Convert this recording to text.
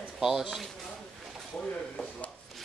It's polished.